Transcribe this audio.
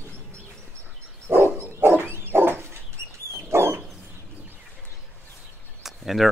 And there